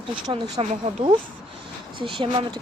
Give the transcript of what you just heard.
Opuszczonych samochodów. W sensie mamy.